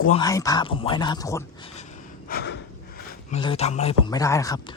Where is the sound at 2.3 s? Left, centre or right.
Left.